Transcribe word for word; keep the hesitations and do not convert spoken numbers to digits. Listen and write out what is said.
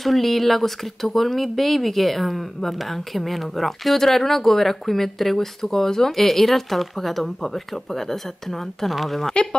Su lilla con scritto Call Me Baby, che um, vabbè, anche meno, però devo trovare una cover a cui mettere questo coso. E in realtà l'ho pagata un po' perché l'ho pagata sette e novantanove, ma... E poi